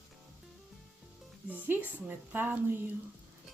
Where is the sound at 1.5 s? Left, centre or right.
Right.